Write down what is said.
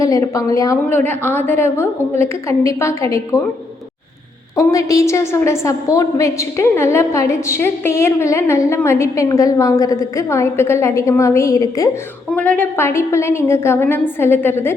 இருப்பாங்க இல்லையா, அவங்களோட ஆதரவு உங்களுக்கு கண்டிப்பாக கிடைக்கும். உங்கள் டீச்சர்ஸோட சப்போர்ட் வச்சுட்டு நல்லா படித்து தேர்வில் நல்ல மதிப்பெண்கள் வாங்குறதுக்கு வாய்ப்புகள் அதிகமாகவே இருக்குது. உங்களோட படிப்பில் நீங்கள் கவனம் செலுத்துறது.